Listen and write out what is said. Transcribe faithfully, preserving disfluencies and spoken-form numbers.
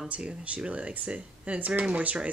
Too. She really likes it, and it's very moisturizing.